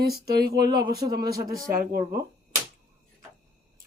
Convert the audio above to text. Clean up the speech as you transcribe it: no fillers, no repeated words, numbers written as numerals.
জিনিস তৈরি করলে অবশ্যই তোমাদের সাথে শেয়ার করব।